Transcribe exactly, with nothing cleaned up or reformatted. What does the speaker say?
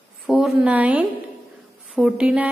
Four nine forty nine.